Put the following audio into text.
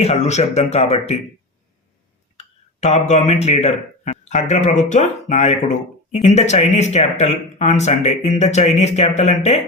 హల్లు శబ్దం కాబట్టి. Top government leader, అగ్ర ప్రభుత్వ నాయకుడు. In the Chinese capital on Sunday. In the Chinese capital అంటే